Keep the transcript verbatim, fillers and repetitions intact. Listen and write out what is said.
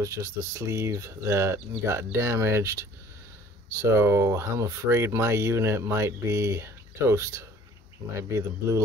It's just the sleeve that got damaged. So I'm afraid my unit might be toast. Might be the blue.